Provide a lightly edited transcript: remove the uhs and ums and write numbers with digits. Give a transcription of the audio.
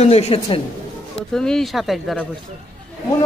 জন্য এসেছেন? প্রথমেই 27 ধরা পড়ছে।